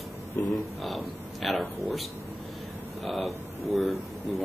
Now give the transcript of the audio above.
at our course. We